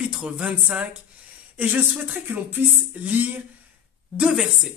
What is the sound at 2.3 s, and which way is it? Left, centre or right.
Speech, right.